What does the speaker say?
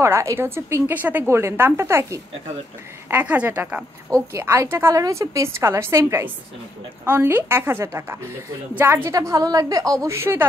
করা, এটা হচ্ছে পিঙ্কের সাথে গোল্ডেন, দামটা তো একই, 1000 টাকা। 1000 টাকা। ওকে, আরেকটা কালার রয়েছে paste colour, same price, only 1000 টাকা। যার যেটা ভালো লাগবে অবশ্যই।